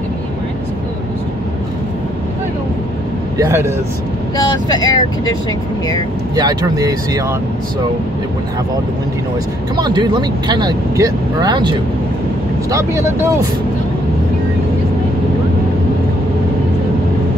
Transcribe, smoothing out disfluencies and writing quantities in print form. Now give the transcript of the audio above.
Mine is closed. I know. Yeah, it is. No, it's the air conditioning from here. Yeah, I turned the AC on so it wouldn't have all the windy noise. Come on, dude, let me kind of get around you. Stop being a doof.